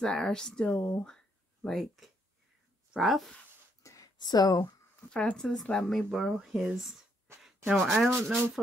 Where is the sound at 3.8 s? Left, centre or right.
Left.